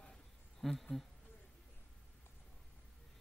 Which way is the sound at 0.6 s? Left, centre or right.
Centre.